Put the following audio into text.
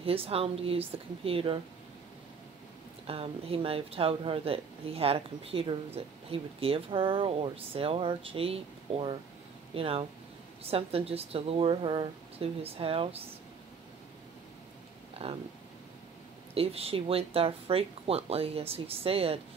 His home to use the computer. He may have told her that he had a computer that he would give her or sell her cheap or, you know, something just to lure her to his house. If she went there frequently, as he said,